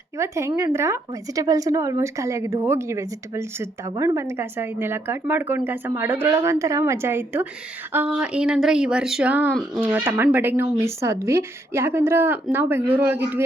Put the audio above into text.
ಇವತ್ತು ಹೆಂಗಂದ್ರೆ ವೆಜಿಟೇಬಲ್ಸನ್ನು ಆಲ್ಮೋಸ್ಟ್ ಖಾಲಿ ಆಗಿದ್ದು. ಹೋಗಿ ವೆಜಿಟೇಬಲ್ಸ್ ತಗೊಂಡು ಬಂದು ಕಾಸ ಇದನ್ನೆಲ್ಲ ಕಟ್ ಮಾಡ್ಕೊಂಡು ಕಾಸ ಮಾಡೋದ್ರೊಳಗೆ ಒಂಥರ ಮಜಾ ಇತ್ತು. ಏನಂದ್ರೆ ಈ ವರ್ಷ ತಮ್ಮನ ಬರ್ಡೇಗೆ ನಾವು ಮಿಸ್ ಆದ್ವಿ. ಯಾಕಂದ್ರೆ ನಾವು ಬೆಂಗ್ಳೂರೊಳಗಿದ್ವಿ.